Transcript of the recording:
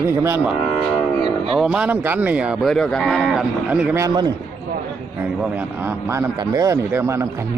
นี่ก็แม่นบ่ โอ้ มานำกันนี่ เบอร์เดียวกัน มานำกัน อันนี้ก็แม่นบ่นี่ อันนี้บ่แม่น มานำกันเด้อ นี่เด้อ มานำกัน